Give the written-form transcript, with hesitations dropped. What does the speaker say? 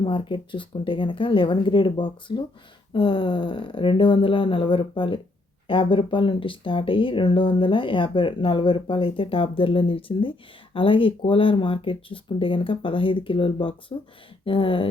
Market చూసుకుంటే కనుక 11 grade బాక్సులు 240 రూపాయలు, 50 రూపాయల నుండి స్టార్ట్ అయ్యి 250 40 రూపాయలు అయితే టాప్ ధరలో నిలిచింది. అలాగే కోలార్ మార్కెట్ చూసుకుంటే కనుక 15 కిలోల బాక్సు.